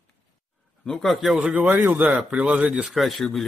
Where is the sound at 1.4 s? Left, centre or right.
Right.